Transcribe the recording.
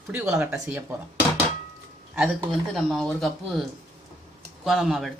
புடி கொழுக்கட்டை செய்ய போகிறோம். அதுக்கு வந்து நம்ம ஒரு கப்பு கோதுமை மாவு எடுத்து.